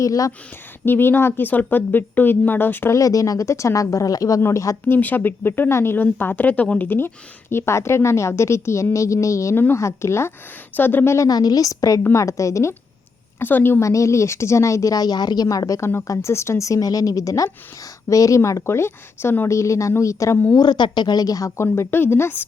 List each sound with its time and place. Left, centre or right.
0.0 s a woman's voice: left
0.9 s speech: left
2.9 s a woman's voice: left
4.9 s speech: left
11.3 s a woman's voice: left
13.4 s speech: left
13.8 s a woman's voice: left
19.5 s speech: left
20.6 s speech: left
21.6 s speech: left